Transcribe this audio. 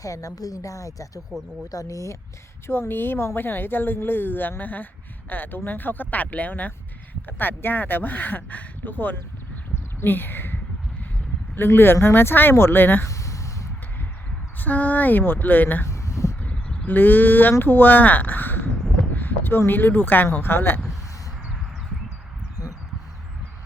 แทนน้ำผึ้งได้จ้ะทุกคนโอ้ยตอนนี้ ช่วงนี้มองไปทางไหนก็จะเหลืองๆนะคะ ตรงนั้นเขาก็ตัดแล้วนะ ก็ตัดหญ้าแต่ว่า ทุกคน นี่ เหลืองๆทางนั้นใช่หมดเลยนะ ใช่หมดเลยนะ เหลืองทั่ว ช่วงนี้ฤดูกาลของเขาแหละ